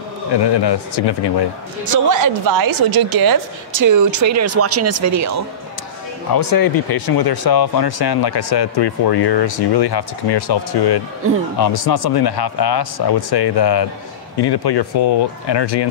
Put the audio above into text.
in a significant way. So what advice would you give to traders watching this video? I would say be patient with yourself. Understand, like I said, 3 or 4 years, you really have to commit yourself to it. It's not something to half-ass. I would say that you need to put your full energy.